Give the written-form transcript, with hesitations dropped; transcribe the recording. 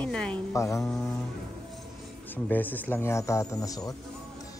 9. Parang isang beses lang yata ito nasuot.